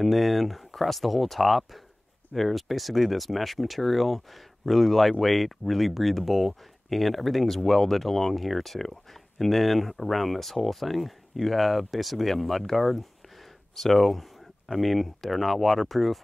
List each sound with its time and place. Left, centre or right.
0.0 s speech: centre